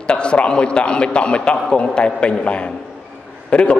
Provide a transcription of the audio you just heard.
ទឹកស្រក់មួយតក់មួយតក់មួយតក់គង់តែពេញបានឬក៏។